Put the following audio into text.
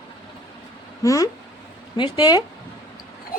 মিষ্টি।